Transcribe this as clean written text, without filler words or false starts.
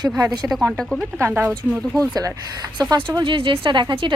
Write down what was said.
ভাইদের সাথে কন্ট্যাক্ট করবেন, কারণ তারা হচ্ছে মূলত wholesaler. So first of all যে ড্রেসটা দেখাচ্ছি, এটা।